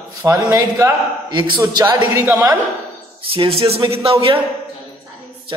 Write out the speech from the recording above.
Fahrenheit का 104 degree का मान सेल्सियस में कितना हो गया?